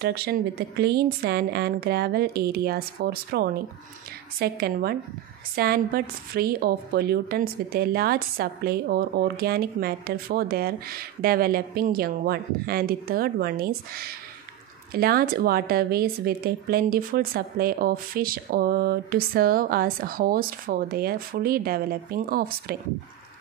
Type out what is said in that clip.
With clean sand and gravel areas for spawning. Second one, sandbeds free of pollutants with a large supply or organic matter for their developing young one. And the third one is large waterways with a plentiful supply of fish to serve as a host for their fully developing offspring.